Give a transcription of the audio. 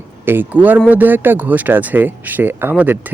এই কুয়ার মধ্যে একটা ঘোস্ট আছে, সে আমাদের।